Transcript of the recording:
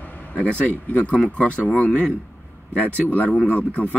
Like I say, you're going to come across the wrong men. That too. A lot of women going to become